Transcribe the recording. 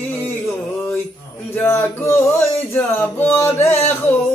জাগৈ যাবৰে।